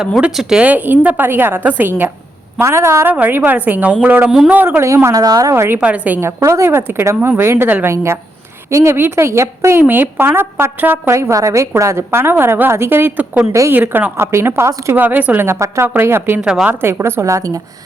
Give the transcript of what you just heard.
முடிச்சுட்டு இந்த பரிகாரத்தை செய்யுங்க. மனதார வழிபாடு செய்யுங்க. உங்களோட முன்னோர்களையும் மனதார வழிபாடு செய்யுங்க. குலதெய்வத்துக்கிடமும் வேண்டுதல் வைங்க. எங்கள் வீட்டில் எப்பயுமே பண பற்றாக்குறை வரவே கூடாது, பண வரவு அதிகரித்து கொண்டே இருக்கணும் அப்படின்னு பாசிட்டிவாகவே சொல்லுங்கள். பற்றாக்குறை அப்படின்ற வார்த்தையை கூட சொல்லாதீங்க.